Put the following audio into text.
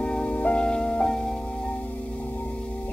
(no speech)